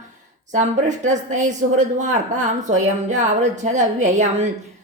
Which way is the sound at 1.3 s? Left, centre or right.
Right.